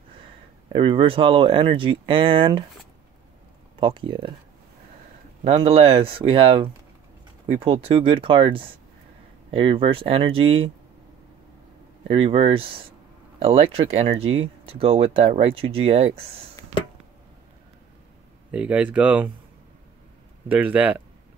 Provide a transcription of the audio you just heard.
A reverse holo energy and Palkia. Nonetheless, we pulled two good cards. A reverse energy, a reverse electric energy to go with that Raichu GX. There you guys go. There's that.